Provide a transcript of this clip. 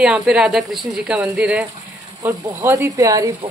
यहाँ पे राधा कृष्ण जी का मंदिर है और बहुत ही प्यारी,